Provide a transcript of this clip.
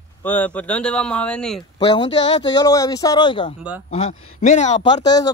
¿Por dónde vamos a venir? Pues un día esto yo lo voy a avisar, oiga. Va. Ajá. Miren, aparte de eso,